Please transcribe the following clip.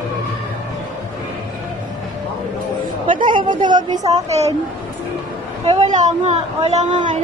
Ba't ayaw mo tumabi sa akin? Ay, wala nga. Wala nga.